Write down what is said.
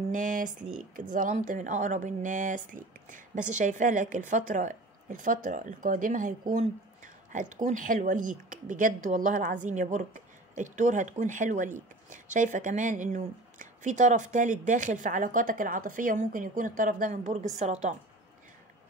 الناس ليك، اتظلمت من أقرب الناس ليك. بس شايفة لك الفترة القادمة هتكون حلوة ليك بجد والله العظيم يا برج الثور، هتكون حلوة ليك. شايفة كمان انه في طرف ثالث داخل في علاقاتك العاطفية، وممكن يكون الطرف ده من برج السرطان.